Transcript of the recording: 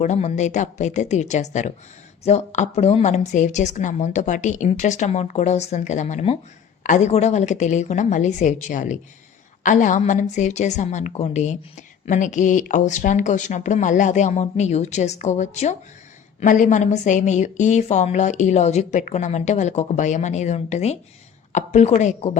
కూడా ముందైతే అప్పు అయితే తీర్చేస్తారు. సో అప్పుడు మనం సేవ్ చేసుకున్న అమౌంట్తో పాటు ఇంట్రెస్ట్ అమౌంట్ కూడా వస్తుంది కదా, మనము అది కూడా వాళ్ళకి తెలియకుండా మళ్ళీ సేవ్ చేయాలి. అలా మనం సేవ్ చేసామనుకోండి, మనకి అవసరానికి వచ్చినప్పుడు మళ్ళీ అదే అమౌంట్ని యూజ్ చేసుకోవచ్చు. మళ్ళీ మనము సేమ్ ఈ ఫార్ములా, ఈ లాజిక్ పెట్టుకున్నామంటే వాళ్ళకి ఒక భయం అనేది ఉంటుంది, అప్పులు కూడా ఎక్కువ.